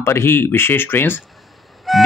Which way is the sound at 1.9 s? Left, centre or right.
Centre.